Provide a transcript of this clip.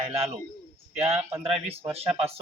राहायला आलो. त्या 15-20 वर्षापासून.